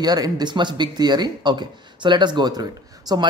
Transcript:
Here in this much big theory. Okay, so let us go through it. So